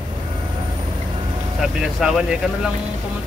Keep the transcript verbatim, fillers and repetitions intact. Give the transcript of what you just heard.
Sabi ng asawa niya, kano lang pumunta.